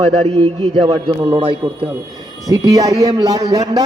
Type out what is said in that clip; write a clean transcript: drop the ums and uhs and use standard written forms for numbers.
দাঁড়িয়ে এগিয়ে যাওয়ার জন্য লড়াই করতে হবে। সিপিআইএম লাল ঝান্ডা।